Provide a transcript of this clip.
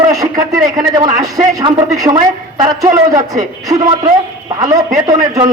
শিক্ষার্থীরা এখানে যেমন আসছে, সাম্প্রতিক সময়ে তারা চলেও যাচ্ছে শুধুমাত্র ভালো বেতনের জন্য।